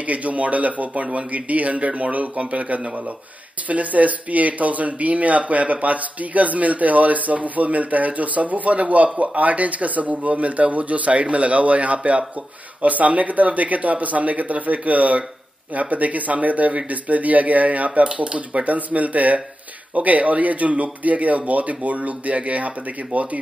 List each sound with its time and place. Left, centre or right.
0.0 s speech: right